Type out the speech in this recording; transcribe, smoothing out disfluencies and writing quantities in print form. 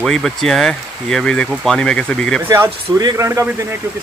वही बच्चियां हैं, ये भी देखो पानी में कैसे भीग रहे हैं। वैसे आज सूर्य ग्रहण का भी दिन है क्योंकि।